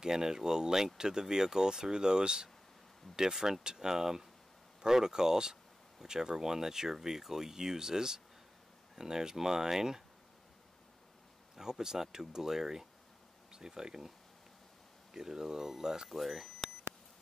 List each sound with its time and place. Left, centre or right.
0.0 s speech: centre
11.5 s speech: centre
15.1 s speech: centre
16.1 s speech: centre